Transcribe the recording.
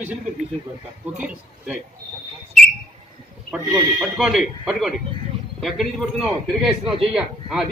మీరు తీసేసి పెడతారు. ఓకే రైట్, పట్టుకోండి పట్టుకోండి పట్టుకోండి. ఎక్కడి నుంచి పట్టుకున్నావు? తిరిగేస్తున్నావు చెయ్య. అది.